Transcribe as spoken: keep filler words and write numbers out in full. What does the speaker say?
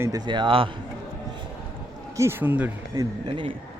হইতেছে। আহ, কি সুন্দর, মানে।